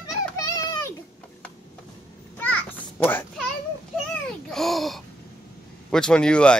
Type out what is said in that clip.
Pig! Gosh. What? Peppa Pig! Which one do you like?